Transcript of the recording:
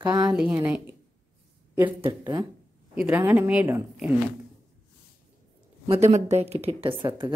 ಖಾಲಿ ഇങ്ങനെ എടുത്തിട്ട് ಇದ್ರ അങ്ങനെ ಮೇಡೋಣ ಎಣ್ಣೆ. ಮುದ್ದೆ ಮುದ್ದಾಕಿಟ್ಟಿಟ್ಟ ಸತ್ತಗ.